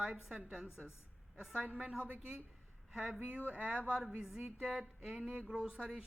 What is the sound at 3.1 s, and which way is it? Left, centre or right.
Speech, right.